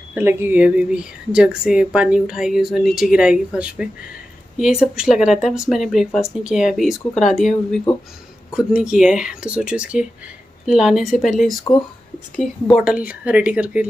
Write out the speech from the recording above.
लगी हुई है अभी भी, जग से पानी उठाएगी उसमें नीचे गिराएगी फर्श पे, ये सब कुछ लगा रहता है। बस मैंने ब्रेकफास्ट नहीं किया है अभी, इसको करा दिया है उर्वी को, खुद नहीं किया है। तो सोचो इसके लाने से पहले इसको इसकी बॉटल रेडी करके।